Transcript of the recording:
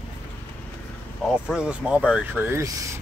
All fruitless mulberry trees.